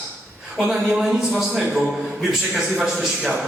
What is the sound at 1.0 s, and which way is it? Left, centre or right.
Speech, centre.